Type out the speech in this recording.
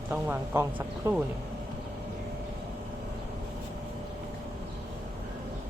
ต้องวางกล้องสักครู่หนึ่ง